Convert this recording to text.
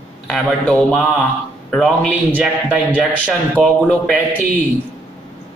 Hematoma, wrongly inject the injection, coagulopathy.